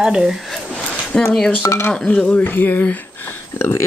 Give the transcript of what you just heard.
Ladder. And then we have some mountains over here.